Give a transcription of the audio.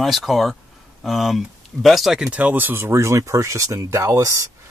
Nice car. Best I can tell, this was originally purchased in Dallas.